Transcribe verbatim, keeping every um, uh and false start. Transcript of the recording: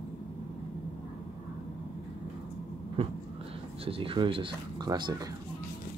City Cruisers, classic.